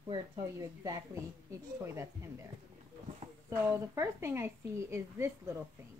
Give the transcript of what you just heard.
where it tell you exactly each toy that's in there. So the first thing I see is this little thing.